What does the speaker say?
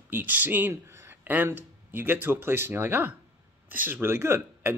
each scene, and you get to a place and you're like, ah, this is really good.